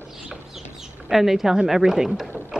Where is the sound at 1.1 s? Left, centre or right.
Centre.